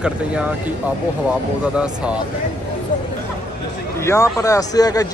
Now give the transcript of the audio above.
करते हैं यहाँ की आबो हवा बहुत ज़्यादा साफ़ है। यहाँ पर ऐसे है कि।